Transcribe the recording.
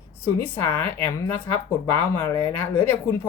สุนิสาแอมนะครับ กดว้าวมาแล้วนะเหลือแต่คุณ